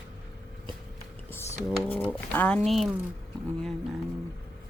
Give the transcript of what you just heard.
So, anim. Ayan, anim.